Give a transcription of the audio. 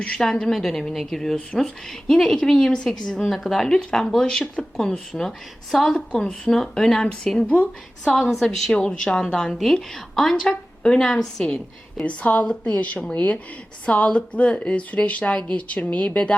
Güçlendirme dönemine giriyorsunuz. Yine 2028 yılına kadar lütfen bağışıklık konusunu, sağlık konusunu önemseyin. Bu sağlığınıza bir şey olacağından değil, ancak önemseyin. Sağlıklı yaşamayı, sağlıklı süreçler geçirmeyi, beden